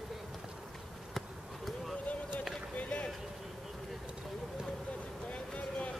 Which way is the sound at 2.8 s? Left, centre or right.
Left.